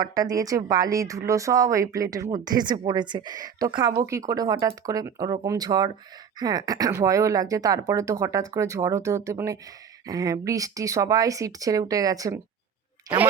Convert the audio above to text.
ঝড়টা দিয়েছে, বালি ধুলো সব এই প্লেটের মধ্যে এসে পড়েছে। তো খাবো কী করে, হঠাৎ করে ওরকম ঝড়, হ্যাঁ ভয়ও লাগছে। তারপরে তো হঠাৎ করে ঝড় হতে হতে মানে হ্যাঁ বৃষ্টি, সবাই সিট ছেড়ে উঠে গেছে। আমার।